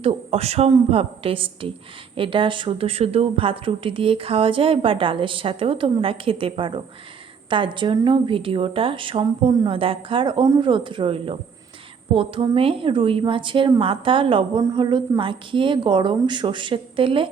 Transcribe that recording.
অসম্ভব টেস্টি। এটা শুধু শুধু ভাত রুটি দিয়ে খাওয়া যায় বা ডালের সাথেও তোমরা খেতে পারো। তার জন্য ভিডিওটা সম্পূর্ণ দেখার অনুরোধ রইল। প্রথমে রুই মাছের মাথা লবণ হলুদ মাখিয়ে গরম সর্ষের তেলে।